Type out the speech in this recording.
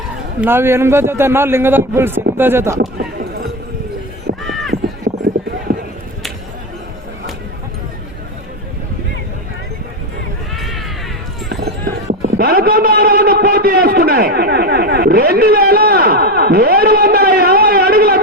నావి ఎనిమిదో జత అన్న, లింగదల్ బుల్స్ ఎనిమిదో జత. 11వ రౌండ్ పూర్తి చేసుకున్నాయి. 2750 అడుగుల.